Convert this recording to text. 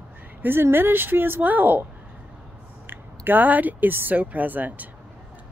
who's in ministry as well. God is so present.